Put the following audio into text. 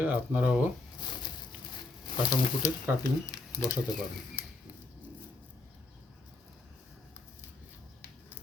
আপনারাও কাটা মুকুটের কাটিং বসাতে পারেন।